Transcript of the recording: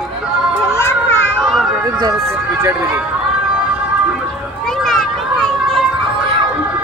रुक जा, रुक जा।